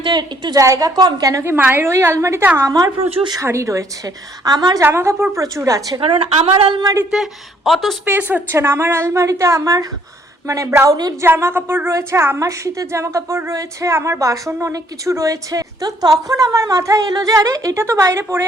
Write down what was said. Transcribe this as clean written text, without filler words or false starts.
একটু জায়গা কম, কেন কি মায়ের ওই আলমারিতে আমার প্রচুর শাড়ি রয়েছে, আমার জামা কাপড় প্রচুর আছে, কারণ আমার আলমারিতে অত স্পেস হচ্ছে না। আমার আলমারিতে আমার মানে ব্রাউনির জামা কাপড় রয়েছে, আমার শীতের জামা কাপড় রয়েছে, আমার বাসন অনেক কিছু রয়েছে। তো তখন আমার মাথায় এলো যে আরে এটা তো বাইরে পড়ে।